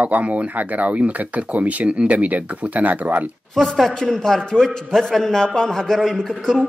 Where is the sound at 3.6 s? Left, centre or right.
Centre.